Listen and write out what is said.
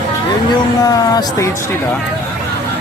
Yun yung stage nila.